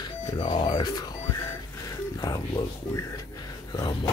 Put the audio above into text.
And I feel weird. And I look weird. And I'm